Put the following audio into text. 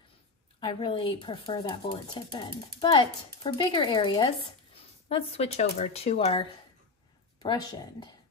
I really prefer that bullet tip end. But for bigger areas, let's switch over to our brush end.